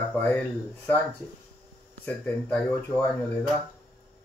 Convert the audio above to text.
Rafael Sánchez, 78 años de edad.